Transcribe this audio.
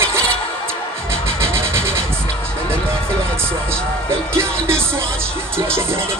Them not feel like swash. Them can't this watch. Swash up on them.